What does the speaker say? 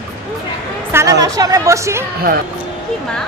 সালাম, আসো আমরা বসি। হ্যাঁ। কি মা?